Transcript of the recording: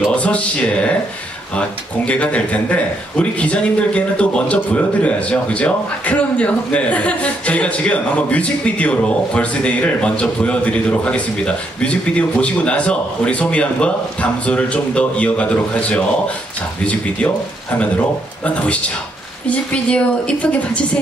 6시에 공개가 될 텐데 우리 기자님들께는 또 먼저 보여드려야죠. 그죠? 아, 그럼요. 네. 저희가 지금 한번 뮤직비디오로 Birthday를 먼저 보여드리도록 하겠습니다. 뮤직비디오 보시고 나서 우리 소미양과 담소를 좀 더 이어가도록 하죠. 자, 뮤직비디오 화면으로 만나보시죠. 뮤직비디오 이쁘게 봐주세요.